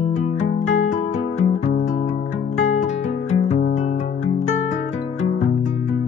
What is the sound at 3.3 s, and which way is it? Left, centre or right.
Music, left.